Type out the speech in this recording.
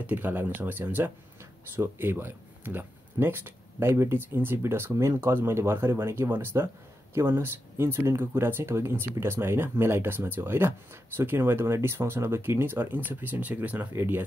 तिर्खा लाग्ने समस्या हुन्छ। सो ए भयो। ल नेक्स्ट, डायबिटिज इन्सिपिडसको मेन कज मैले भर्खरै भने के भन्नुहोस् त, के भन्नुहोस्, इन्सुलिनको कुरा चाहिँ तपाईँको इन्सिपिडसमा होइन, मेलाइटसमा चाहिँ हो है त। सो के भन्नुभयो त भन्दा dysfunction of the kidneys or insufficient secretion of ADH।